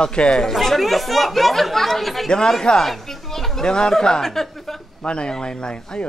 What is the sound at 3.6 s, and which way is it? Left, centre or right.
Speech, left.